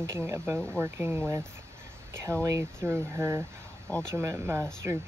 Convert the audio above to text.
Thinking about working with Kelly through her Altermint Mastery